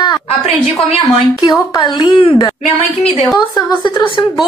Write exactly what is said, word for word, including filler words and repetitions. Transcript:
Aprendi com a minha mãe. Que roupa linda! Minha mãe que me deu. Nossa, você trouxe um bolo.